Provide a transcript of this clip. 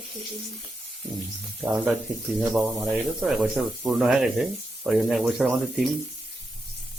কারণটা হচ্ছে কৃষ্ণের বাবা মারা গেছে তো, এক বছর পূর্ণ হয়ে গেছে, ওই জন্য এক বছর আমাদের তিল।